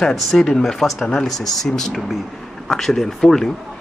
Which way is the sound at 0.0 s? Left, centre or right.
Centre.